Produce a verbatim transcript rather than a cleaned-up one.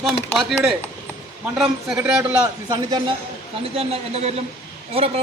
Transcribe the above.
ഒപ്പം പാർട്ടിയുടെ മണ്ഡലം സെക്രട്ടറി ആയിട്ടുള്ള ശ്രീ സണ്ണിച്ചേട്ടന് സണ്ണിച്ചേട്ടന് എന്റെ പേരിലും ഓരോ.